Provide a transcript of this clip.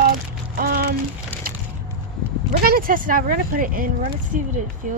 We're gonna test it out. We're gonna put it in. We're gonna see what it feels.